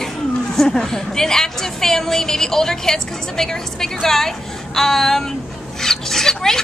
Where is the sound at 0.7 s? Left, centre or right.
Centre.